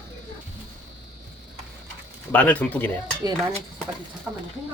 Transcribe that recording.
마늘 듬뿍이네요. 예, 마늘 잠깐만요.